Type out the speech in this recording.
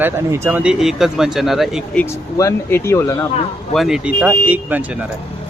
आहेत आणि ह्याच्यामध्ये एकच बंच येणार आहे. एक एक 180 होला ना आपण, 180चा एक बंच येणार आहे.